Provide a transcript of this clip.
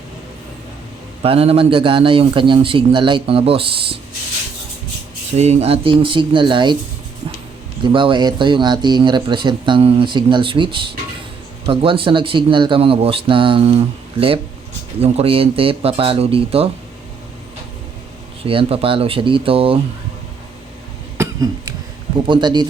Paano naman gagana yung kanyang signal light, mga boss? So yung ating signal light, halimbawa ito yung ating represent ng signal switch. Pag once na nag-signal ka, mga boss, ng left, yung kuryente papalo dito. So yan, papalo siya dito. Pupunta dito.